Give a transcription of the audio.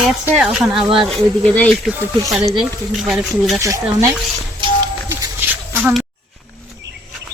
গেছে, এখন আবার ওইদিকে যাই, একটু পুকুর পাড়ে যাই। পুকুর পাড়ে ফুল গাছ আছে অনেক। এখন।